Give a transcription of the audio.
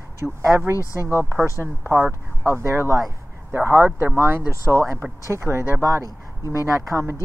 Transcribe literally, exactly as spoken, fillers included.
to every single person part of their life, their heart, their mind, their soul, and particularly their body. You may not come and